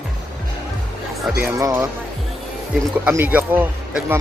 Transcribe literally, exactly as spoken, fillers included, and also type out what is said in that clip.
O, tingnan mo, oh. Yung amiga ko, nagmam